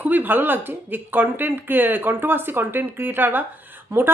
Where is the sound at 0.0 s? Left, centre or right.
Right.